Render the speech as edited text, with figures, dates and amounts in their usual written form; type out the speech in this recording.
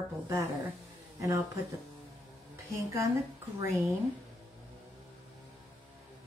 Purple better. And I'll put the pink on the green.